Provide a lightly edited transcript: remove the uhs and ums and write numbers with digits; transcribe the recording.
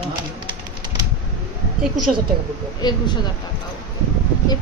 21,000 টাকা পড়বে। 21,000 টাকা।